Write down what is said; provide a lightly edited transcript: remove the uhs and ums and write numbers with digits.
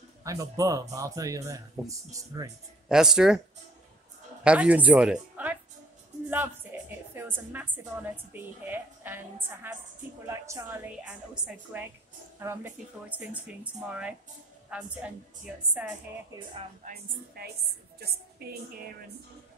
I'm above, I'll tell you that. It's great. Esther, have you enjoyed it? I've loved it. It feels a massive honour to be here and to have people like Charlie and also Greg, who I'm looking forward to interviewing tomorrow, and your sir here who owns the place, just being here and